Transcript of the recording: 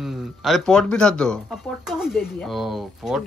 अरे पॉट भी था तो। हाँ, पॉट तो हम दे दिया। ओ, पॉट।